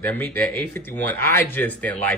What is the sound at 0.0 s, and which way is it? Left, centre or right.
Speech, centre.